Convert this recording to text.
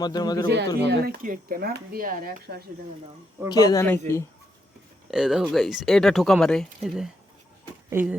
মধ্যে বোতল হবে। কি একটা না? বিয়ার 180 টাকা দাম। কে জানে কি। এই দেখো গাইস, এটা ঠোকা মারে, এই যে এই যে।